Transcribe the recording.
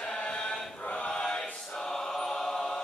And bright stars.